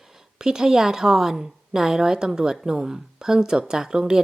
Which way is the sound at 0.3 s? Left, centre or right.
Centre.